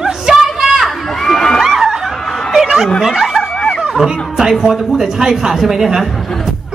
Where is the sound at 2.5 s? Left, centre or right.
Centre.